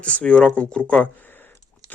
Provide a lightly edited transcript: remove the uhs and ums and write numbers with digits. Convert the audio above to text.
Свій оракул крука.